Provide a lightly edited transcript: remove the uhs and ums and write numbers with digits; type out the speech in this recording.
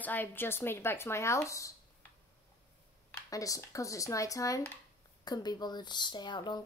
I've just made it back to my house, and it's because it's night time, couldn't be bothered to stay out long.